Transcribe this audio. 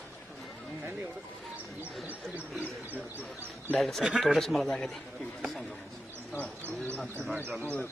Direct साहेब, थोडंसं मला जागा दे.